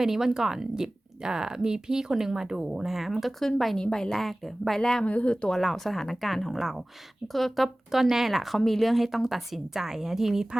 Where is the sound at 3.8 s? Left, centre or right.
Centre.